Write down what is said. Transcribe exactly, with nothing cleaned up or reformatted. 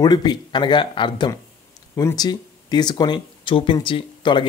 ఉడిపి అనగా అర్థం ఉంచి, తీసుకొని, చూపించి, తొలగి.